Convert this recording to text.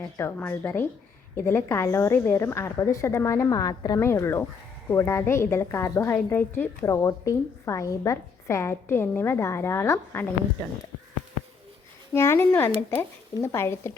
കേട്ടോ മൾബറി. ഇതിൽ കലോറി വെറും 60% മാത്രമേ ഉള്ളൂ. കൂടാതെ ഇതിൽ carbohydrate, protein, fibre, fat എന്നിവ ധാരാളം അടങ്ങിയിട്ടുണ്ട്. ഞാനിന്ന് വന്നിട്ട് ഇന്ന് പഴുത്തിട്ടുള്ള.